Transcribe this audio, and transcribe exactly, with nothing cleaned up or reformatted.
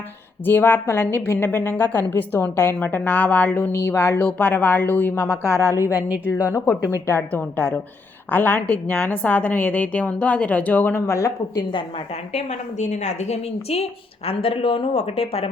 జీవాత్మలన్నీ భిన్న భిన్నంగా కనిపిస్తూ ఉంటాయన్నమాట. నా వాళ్ళు, నీ వాళ్ళు, పరవాళ్ళు, ఈ మమకారాలు ఇవన్నిటిలోనూ కొట్టుమిట్టాడుతూ ఉంటారు. అలాంటి జ్ఞాన సాధన ఏదైతే ఉందో అది రజోగుణం వల్ల పుట్టిందనమాట. అంటే మనం దీనిని అధిగమించి అందరిలోనూ ఒకటే పరమ.